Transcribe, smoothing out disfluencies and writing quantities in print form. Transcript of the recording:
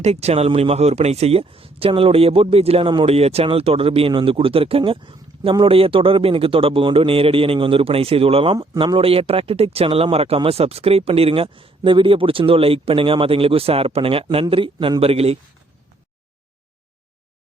Tech channel மூலியமாக விற்பனை செய்ய சேனலுடைய போட் பேஜில் நம்மளுடைய சேனல் தொடர்பு எண் வந்து கொடுத்துருக்காங்க. நம்மளுடைய தொடர்பு எனக்கு தொடர்பு கொண்டு நேரடியாக நீங்கள் வந்து விற்பனை செய்து கொள்ளலாம். நம்மளுடைய டிராக்டர்டெக் சேனலை மறக்காமல் சப்ஸ்கிரைப் பண்ணிடுங்க. இந்த வீடியோ பிடிச்சிருந்தோ லைக் பண்ணுங்கள், மற்றவங்களுக்கும் ஷேர் பண்ணுங்கள். நன்றி நண்பர்களே.